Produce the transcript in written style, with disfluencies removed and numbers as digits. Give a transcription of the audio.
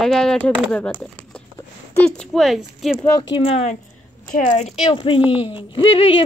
I gotta tell people about that. This was the Pokemon card opening.